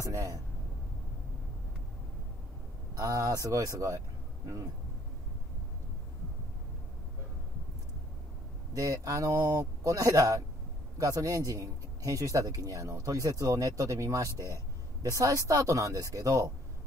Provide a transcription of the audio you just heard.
ね。あー、すごいすごい。うん。で、この間、ガソリンエンジン編集した時に、取説をネットで見まして、で、再スタートなんですけど、